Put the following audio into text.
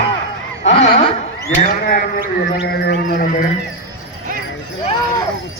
ఎవరున్నారు?